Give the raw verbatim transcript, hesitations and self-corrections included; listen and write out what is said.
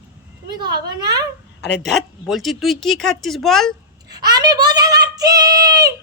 তুমি খাবে না? আরে ধ্যাত, বলছি তুই কি খাচ্ছিস বল। আমি বোঝা খাচ্ছি।